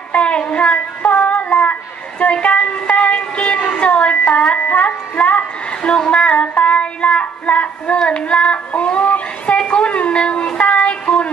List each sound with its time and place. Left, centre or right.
0.1 s child singing: left
2.4 s music: left
3.7 s a sound: left
4.3 s music: left
5.4 s child singing: left
9.6 s a sound: left